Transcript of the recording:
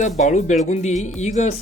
ಬಾಳು ಬೆಳಗುಂದಿ ಈಗ.